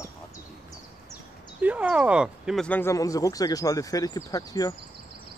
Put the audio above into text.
Ja, wir haben jetzt langsam unsere Rucksäcke schon alle fertig gepackt hier.